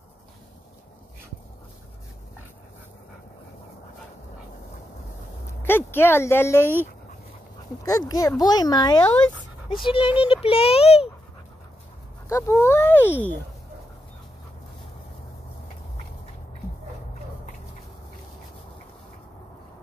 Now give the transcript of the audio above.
Good girl, Lily. Good boy, Miles. Is she learning to play? Good boy.